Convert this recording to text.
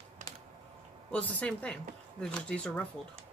Well, it's the same thing. These are ruffled.